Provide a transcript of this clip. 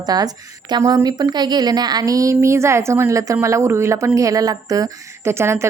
आज, त्यामुळं मी पण काही गेले नाही. आणि मी जायचं म्हणलं तर मला उर्वीला पण घ्यायला लागतं. त्याच्यानंतर.